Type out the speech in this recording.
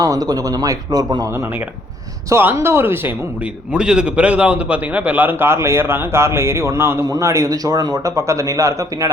வந்து கொஞ்சம் கொஞ்சமாக எக்ஸ்ப்ளோர் பண்ணுவாங்கன்னு நினைக்கிறேன். ஸோ அந்த ஒரு விஷயமும் முடியுது. முடிஞ்சதுக்கு பிறகு தான் வந்து பார்த்தீங்கன்னா இப்போ எல்லாரும் காரில் ஏறுறாங்க. காரில் ஏறி ஒன்றா வந்து முன்னாடி வந்து சோழன் ஓட்ட, பக்கத்தில் நிலா இருக்க, பின்னாடி.